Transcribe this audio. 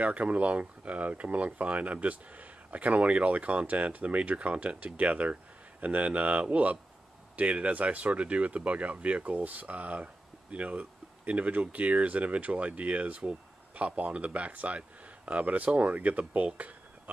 They are coming along fine. I kind of want to get all the content, the major content together, and then we'll update it as I sort of do with the Bugout vehicles. You know, individual gears, individual ideas will pop onto the backside. But I still want to get the bulk.